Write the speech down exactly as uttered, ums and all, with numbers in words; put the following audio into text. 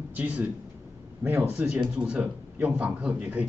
即使没有事先注册，用访客也可以。